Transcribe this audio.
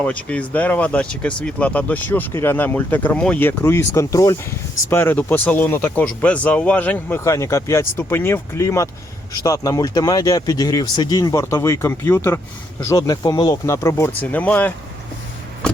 Лавочки із дерева, датчики світла та дощу, шкіряне мультикермо, є круїз-контроль. Спереду по салону також без зауважень, механіка 5 ступенів, клімат, штатна мультимедіа, підігрів сидінь, бортовий комп'ютер. Жодних помилок на приборці немає.